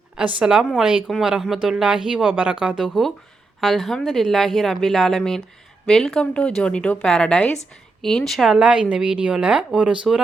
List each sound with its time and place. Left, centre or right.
0.2 s speech: centre
1.2 s speech: centre
3.6 s a woman's voice: centre
8.0 s a woman's voice: centre
8.4 s speech: centre